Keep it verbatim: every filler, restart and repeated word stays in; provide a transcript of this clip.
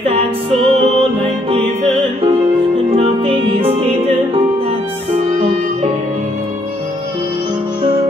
That's all I'm given, and nothing is hidden, that's okay.